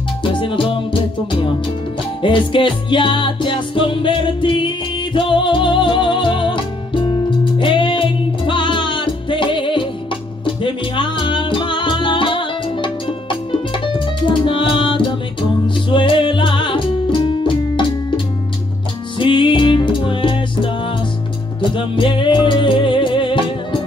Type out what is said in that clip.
Estoy haciendo todo un texto mío. Es que ya te has convertido en parte de mi alma. Ya nada me consuela si no estás tú también.